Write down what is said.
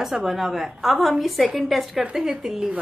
सा बना हुआ है। अब हम ये सेकंड टेस्ट करते हैं तिल्ली।